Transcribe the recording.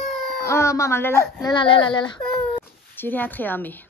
啊，妈妈来了，来了，来了，来了。今天太阳美。